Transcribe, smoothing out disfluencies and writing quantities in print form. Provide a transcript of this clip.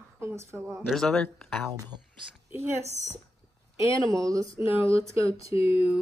Almost fell off. There's other albums. Yes. Animals. Let's go to.